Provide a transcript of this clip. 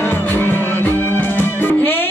हे।